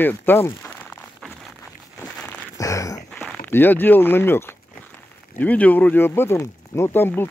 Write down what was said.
Там я делал намек. Видео вроде об этом, но там был.